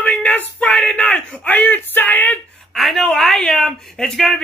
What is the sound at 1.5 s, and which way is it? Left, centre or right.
Speech, left.